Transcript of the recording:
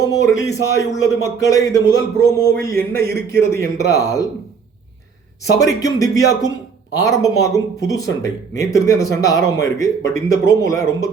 Promo release ஆகியுள்ளது மக்களே. இந்த முதல் ப்ரோமோவில் என்ன இருக்கிறது என்றால், சபரிக்கும் திவ்யாக்கும் ஆரம்பமாகும் புது சண்டை. நேற்றிருந்தே அந்த சண்டை ஆரம்பமாயிருக்கு. பட் இந்த ப்ரோமோல ரொம்ப